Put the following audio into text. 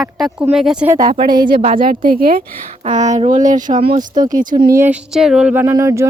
রাগটা কমে গেছে। তারপরে এই যে বাজার থেকে রোলের সমস্ত কিছু নিয়ে এসছে রোল বানানোর জন্য।